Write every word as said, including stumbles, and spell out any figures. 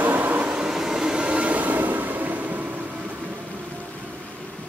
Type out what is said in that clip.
(no speech)